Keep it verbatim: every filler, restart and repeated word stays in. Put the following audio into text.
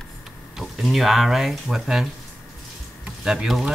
A new array weapon W.